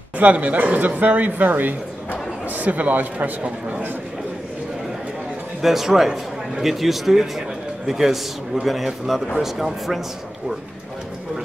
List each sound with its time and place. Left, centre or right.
0.2 s speech: right
5.6 s a man's voice: centre